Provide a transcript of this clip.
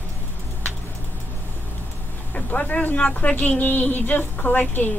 My brother's not clicking any, he's just collecting.